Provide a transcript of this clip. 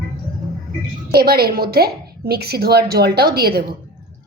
এবার এর মধ্যে মিক্সি ধোয়ার জলটাও দিয়ে দেব।